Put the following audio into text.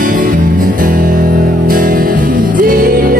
Di.